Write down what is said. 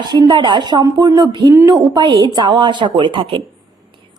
বাসিন্দারা সম্পূর্ণ ভিন্ন উপায়ে যাওয়া আসা করে থাকেন।